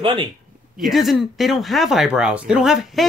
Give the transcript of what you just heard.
Bunny. He doesn't. They don't have eyebrows. They don't have hair.